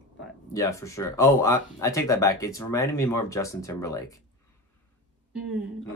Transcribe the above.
But Yeah, for sure. Oh, I take that back. It's reminding me more of Justin Timberlake.